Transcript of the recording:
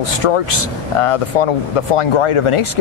Strokes, the fine grade of an excavator.